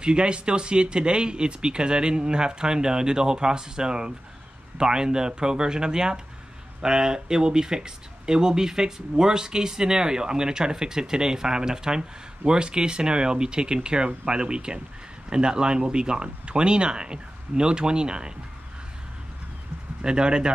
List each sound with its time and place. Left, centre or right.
0.0 s speech: right
20.0 s speech: right